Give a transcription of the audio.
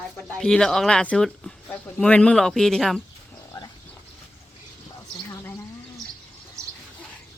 ผีหลอกล่าสุด บ่แม่นมึงหลอกผีติคำ บ่ได้ หลอกใส่เฮาได้นะ